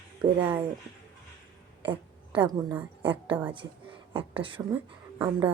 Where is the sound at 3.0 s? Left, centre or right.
Right.